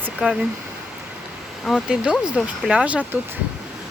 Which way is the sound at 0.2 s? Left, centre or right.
Centre.